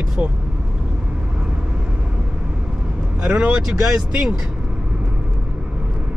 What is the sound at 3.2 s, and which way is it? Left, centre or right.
Speech, right.